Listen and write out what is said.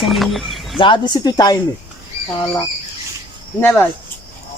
যা দিছি তুই তাই নে। শালা। নে ভাই।